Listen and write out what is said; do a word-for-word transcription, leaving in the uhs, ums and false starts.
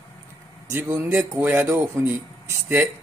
自分で高野豆腐にして。